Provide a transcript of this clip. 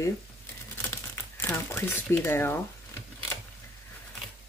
How crispy they are.